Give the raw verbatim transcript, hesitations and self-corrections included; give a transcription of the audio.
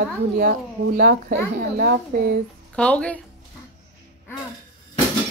भूलिया भूला करें। अल्लाह हाफिज़। खाओगे? हाँ।